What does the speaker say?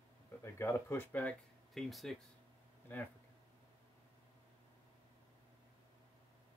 But they've got to push back Team 6 in Africa.